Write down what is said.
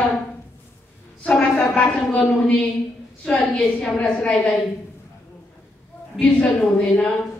समाचार वाचन गर्नुहुने स्वर्गीय श्यामराज राईलाई बिर्सनु हुँदैन।